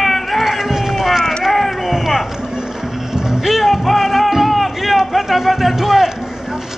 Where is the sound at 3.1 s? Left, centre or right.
Centre.